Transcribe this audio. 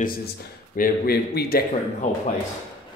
We're redecorating the whole place.